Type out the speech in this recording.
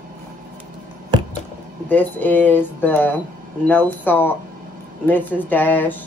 This is the no salt Mrs. Dash.